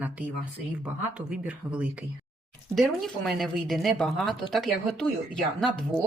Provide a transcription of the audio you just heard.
Сирів багато, вибір великий. Дерунів у мене вийде небагато, так як готую я на двох.